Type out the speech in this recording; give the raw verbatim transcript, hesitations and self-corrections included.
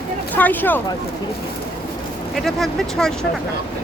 ছয়শো। এটা থাকবে ছয়শো টাকা।